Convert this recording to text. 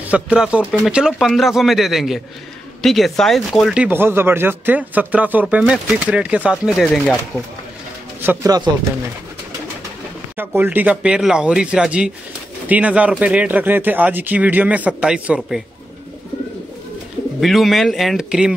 1700 रुपये में, चलो 1500 में दे देंगे, ठीक है। साइज क्वालिटी बहुत ज़बरदस्त है, 1700 रुपये में फिक्स रेट के साथ में दे देंगे आपको, 1700 रुपये में। अच्छा क्वालिटी का पेड़ लाहौरी सिराजी 3000 रुपये रेट रख रहे थे, आज की वीडियो में 2700 रुपये। Blue male and cream.